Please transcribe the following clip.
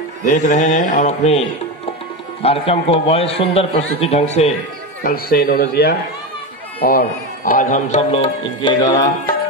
देख रहे हैं और अपने कार्यक्रम को बड़े सुंदर प्रस्तुति ढंग से कल से इन्होंने दिया और आज हम सब लोग इनके द्वारा।